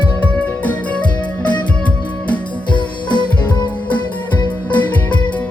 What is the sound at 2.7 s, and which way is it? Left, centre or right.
Music, left.